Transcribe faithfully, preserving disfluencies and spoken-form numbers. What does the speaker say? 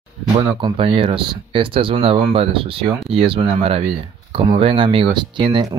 Bueno compañeros, esta es una bomba de succión y es una maravilla. Como ven amigos, tiene